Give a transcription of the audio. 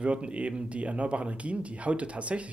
Würden eben die erneuerbaren Energien, die heute tatsächlich